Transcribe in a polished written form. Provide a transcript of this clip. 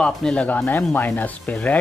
आपने लगाना है माइनस पे। रेड।